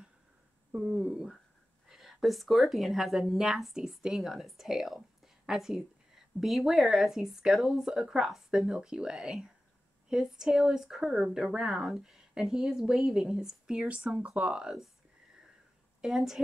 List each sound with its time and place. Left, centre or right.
0.7 s speech: right
1.1 s speech: centre
16.0 s speech: centre